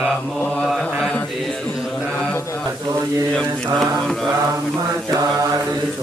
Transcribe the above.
Pamodati. Sunakkhattaṃ suyiṭṭhaṃ brahmacārisu.